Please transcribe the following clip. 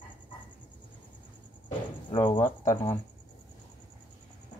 Logo turn on.